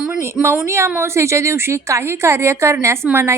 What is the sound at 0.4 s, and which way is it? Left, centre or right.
A woman's voice, right.